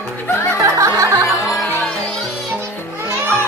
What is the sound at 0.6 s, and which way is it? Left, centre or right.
Music, right.